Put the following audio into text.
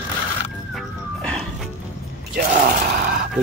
자,